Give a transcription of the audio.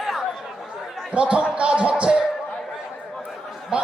প্রথম কাজ হচ্ছে।